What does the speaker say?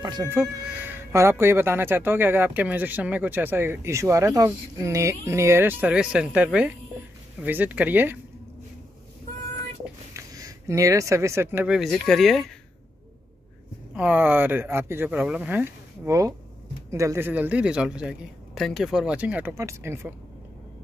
Parts info. और आपको ये बताना चाहता हूँ कि अगर आपके म्यूज़िक सिस्टम में कुछ ऐसा इशू आ रहा है तो आप nearest service centre पे विज़िट करिए, nearest service centre पे विज़िट करिए और आपकी जो प्रॉब्लम है वो जल्दी से जल्दी रिजॉल्व हो जाएगी। Thank you for watching Auto Parts Info.